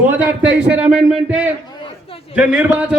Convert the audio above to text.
2023-এর অ্যামেন্ডমেন্টে যে নির্বাচন।